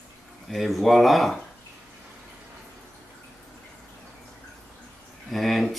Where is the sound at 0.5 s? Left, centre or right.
Centre.